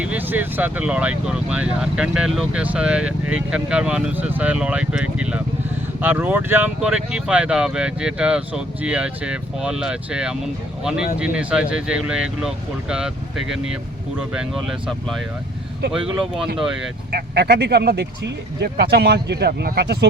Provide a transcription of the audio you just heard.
ডিভিসির সাথে লড়াই করুক, মানে ঝাড়খণ্ডের লোকের সাথে, এইখানকার মানুষের সাথে লড়াই করে কী লাভ? আর রোড জাম করে কি ফায়দা হবে? যেটা সবজি আছে, ফল আছে, এমন অনেক জিনিস আছে যেগুলো এগুলো কলকাতা থেকে নিয়ে পুরো বেঙ্গলে সাপ্লাই হয়, ওইগুলো বন্ধ হয়ে গেছে। একাধিক আমরা দেখছি যে কাঁচা মাছ, যেটা আপনার কাঁচা।